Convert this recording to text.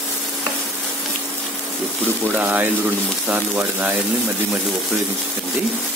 ఎప్పుడు కూడా ఆయిల్ 2-3 సార్లు వాడిన ఆయిల్ని మళ్ళీ మళ్ళీ ఉపయోగించకండి.